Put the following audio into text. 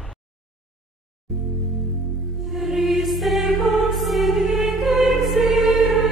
Christe.